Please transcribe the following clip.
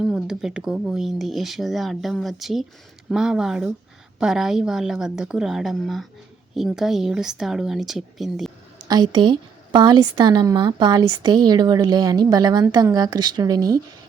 ముద్దు పెట్టుకోబోయింది. యశోద అడ్డం వచ్చి మా వాడు పరాయి వాళ్ళ వద్దకు రాడమ్మా, ఇంకా ఏడుస్తాడు అని చెప్పింది. అయితే పాలిస్తానమ్మా, పాలిస్తే ఏడవడులే అని బలవంతంగా కృష్ణుడిని.